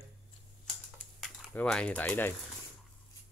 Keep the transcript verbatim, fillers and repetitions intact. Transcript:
Máy bay thì tẩy đây.